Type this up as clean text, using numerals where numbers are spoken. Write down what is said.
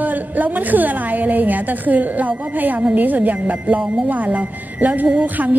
แล้วมันคืออะไรอะไรอย่างเงี้ยแต่คือเราก็พยายามทำดีที่สุดอย่างแบบลองเมื่อวานเรา แล้วทุกครั้ง